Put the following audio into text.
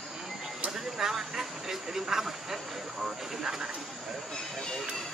มาถึงน้ำอ่ะ ดื่มน้ำอ่ะ ดื่มน้ำนะ